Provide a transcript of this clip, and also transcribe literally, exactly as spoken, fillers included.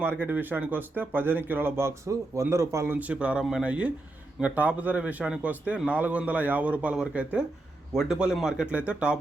Market విషయానికి వస్తే పదిహేను కిలోల బాక్సు వంద రూపాయల నుంచి ప్రారంభమైనాయి. ఇంకా టాప్ ధర విషయానికి వస్తే నాలుగు వందల యాభై రూపాయల వరకు అయితే వడ్డిపల్లి మార్కెట్లో అయితే టాప్.